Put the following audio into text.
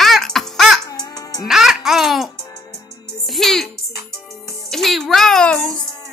Not on he rose.